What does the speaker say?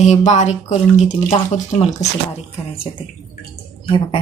हे बारीक करून घेते मी, दाखवते तुम्हाला कसं बारीक करायचं ते. हे बघा.